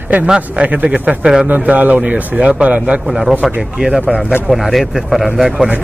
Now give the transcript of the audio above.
Es más, hay gente que está esperando entrar a la universidad para andar con la ropa que quiera, para andar con aretes, para andar con el